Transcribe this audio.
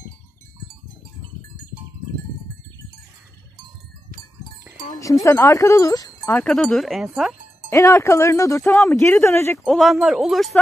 Şimdi sen arkada dur. Arkada dur Ensar. En arkalarında dur, tamam mı? Geri dönecek olanlar olursa.